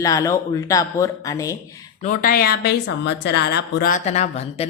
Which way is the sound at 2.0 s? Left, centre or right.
Left.